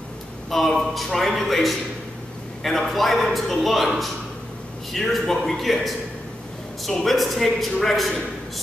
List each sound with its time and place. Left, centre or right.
0.5 s a man's voice: centre
4.9 s a man's voice: centre